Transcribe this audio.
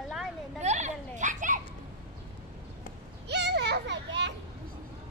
Line in the middle. Catch it! You lose again.